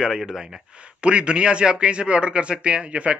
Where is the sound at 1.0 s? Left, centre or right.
Right.